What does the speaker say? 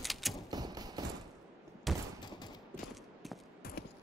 (no speech)